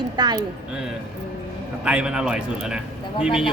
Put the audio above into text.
กินไต เออ ไตมันอร่อยสุดแล้วนะ แต่ว่า ที่มีอยู่